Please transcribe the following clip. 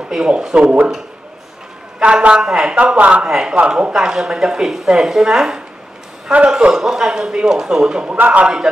ปี 60 การวางแผนต้องวางแผนก่อนงบการเงินมันจะปิดเสร็จใช่ไหม ถ้าเราตรวจงบการเงินปี 60 สมมติว่า audit จะ